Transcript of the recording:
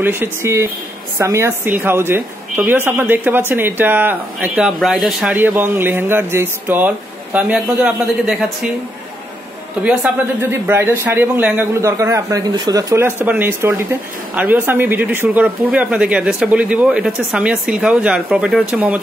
চলে এসেছি সামিয়া সিল্ক হাউজে। তো ভিউয়ার্স, আপনারা দেখতে পাচ্ছেন এটা একটা ব্রাইডাল শাড়ি এবং লেহেঙ্গার যে স্টল। তো আমি এক নজর আপনাদেরকে দেখাচ্ছি। তো ভিউয়ার্স, আপনাদের যদি ব্রাইডাল শাড়ি এবং লেহেঙ্গাগুলো দরকার হয় আপনারা কিন্তু সোজা চলে আসতে পারেন এই স্টলটিতে। আর ভিউয়ার্স, আমি ভিডিওটি শুরু করার পূর্বে আপনাদেরকে অ্যাড্রেসটা বলে দিব। এটা হচ্ছে সামিয়া সিল্ক হাউস, আর প্রপার্টি হচ্ছে মোহাম্মদ।